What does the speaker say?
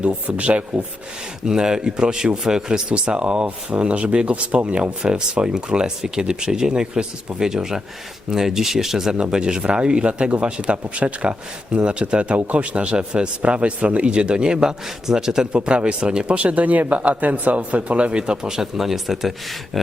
Grzechów i prosił Chrystusa no, żeby jego wspomniał w swoim królestwie, kiedy przyjdzie. No i Chrystus powiedział, że dziś jeszcze ze mną będziesz w raju i dlatego właśnie ta poprzeczka, no znaczy ta ukośna, że z prawej strony idzie do nieba, to znaczy ten po prawej stronie poszedł do nieba, a ten co po lewej to poszedł, no niestety.